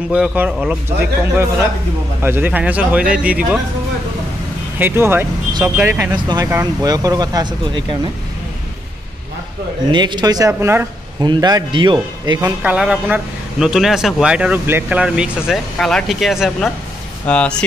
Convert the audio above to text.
বয়সৰ অলপ যদি কম বয়সৰ হয়, যদি ফাইনেন্সত হৈ যায় দি দিব। সেইটো হয়, চব গাড়ী ফাইনেন্স নহয়, কাৰণ বয়সৰো কথা আছেতো, সেইকাৰণে। নেক্সট হৈছে আপোনাৰ হোণ্ডা ডিঅ'। এইখন কালাৰ আপোনাৰ নতুনে আছে, হোৱাইট আৰু black colour mix আছে। কালাৰ ঠিকে আছে আপোনাৰ।